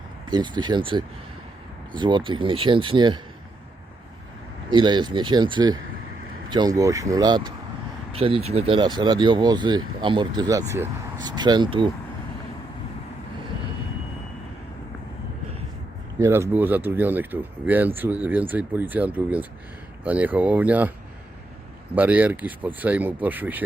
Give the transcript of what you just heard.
5000 złotych miesięcznie. Ile jest miesięcy w ciągu 8 lat? Przeliczmy teraz radiowozy, amortyzację sprzętu. Nieraz było zatrudnionych tu więcej policjantów, więc panie Hołownia, barierki spod Sejmu poszły się.